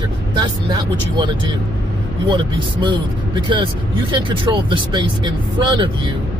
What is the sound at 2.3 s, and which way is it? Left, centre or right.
Speech, centre.